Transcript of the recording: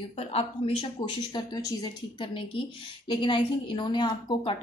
पर आप हमेशा कोशिश करते हो चीज़ें ठीक करने की, लेकिन I think इन्होंने आपको कट।